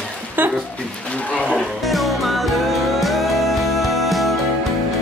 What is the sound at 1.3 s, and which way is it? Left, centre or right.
Speech, centre.